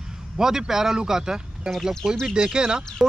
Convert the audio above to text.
बहुत ही प्यारा लुक आता है, मतलब कोई भी देखे ना।